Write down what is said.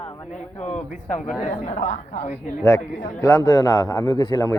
মানে একটু বিশ্রাম করতেছি। দেখ, ক্লান্ত হইও না, আমিও গেছিলাম।